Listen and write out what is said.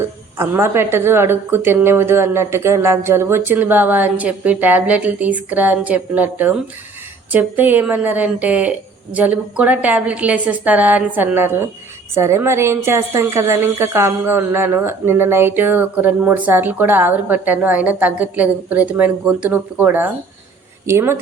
అమ్మ పెట్టదు అడుక్కు తిన్నివ్వదు అన్నట్టుగా నాకు జలుబు వచ్చింది బావా అని చెప్పి ట్యాబ్లెట్లు తీసుకురా అని చెప్పినట్టు చెప్తే ఏమన్నారంటే జలుబుకు కూడా ట్యాబ్లెట్లు వేసేస్తారా అనేసి అన్నారు. సరే మరి ఏం చేస్తాం కదా అని ఇంకా కామ్గా ఉన్నాను. నిన్న నైట్ ఒక 2-3 సార్లు కూడా ఆవిరి పట్టాను, అయినా తగ్గట్లేదు. విపరీతమైన గొంతు నొప్పి కూడా ఏమో.